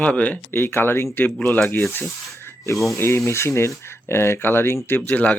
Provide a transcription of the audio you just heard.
ভাবে এই কালারিং টেপগুলো লাগিয়েছি এবং এই মেশিনের কালারিং টেপ যে।